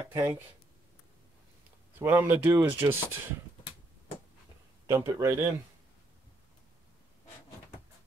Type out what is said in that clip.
Tank. So what I'm going to do is just dump it right in.